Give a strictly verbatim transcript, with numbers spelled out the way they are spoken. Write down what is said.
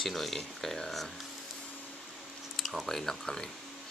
Sinoy, kaya okay lang kami.